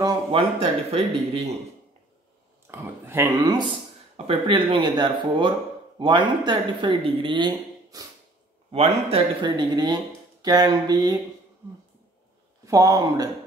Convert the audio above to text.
135 degree. Hence, அப்போ எப்படி எழுதுவீங்க? Therefore 135 degree, 135 degree can be formed.